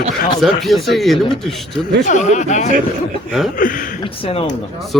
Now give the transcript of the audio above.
Sen piyasaya yeni mi düştün? Hiç görmedim seni. 3 sene oldu.